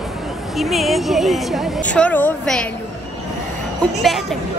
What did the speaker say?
Que medo, velho. Gente, olha. Chorou, velho. O Peter.